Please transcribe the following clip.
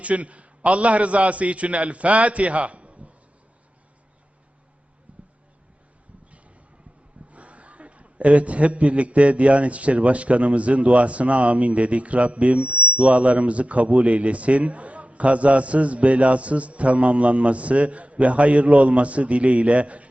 İçin, Allah rızası için El Fatiha. Evet, hep birlikte Diyanet İşleri Başkanımızın duasına amin dedik. Rabbim dualarımızı kabul eylesin. Kazasız belasız tamamlanması ve hayırlı olması dileğiyle.